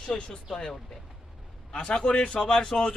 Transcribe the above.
সুস্থ হয়ে উঠবে। আশা করি সবার সহযোগিতা।